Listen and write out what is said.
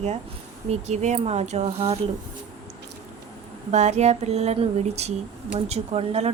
మీకివే మా జోహార్లు. భార్యాపిల్లలను విడిచి మంచు కొండలను.